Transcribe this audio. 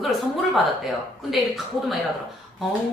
그걸 선물을 받았대요. 근데 이렇게 딱 보더만 이러더라. 어우.